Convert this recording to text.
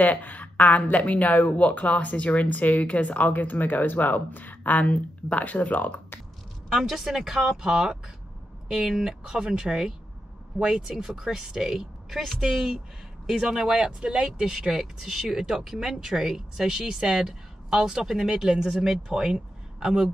And let me know what classes you're into, because I'll give them a go as well. And back to the vlog. I'm just in a car park in Coventry waiting for Christy. Christy is on her way up to the Lake District to shoot a documentary. So she said, I'll stop in the Midlands as a midpoint and we'll